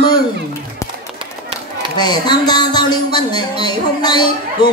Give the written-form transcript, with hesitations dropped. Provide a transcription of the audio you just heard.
Mừng về tham gia giao lưu văn nghệ ngày hôm nay gồm.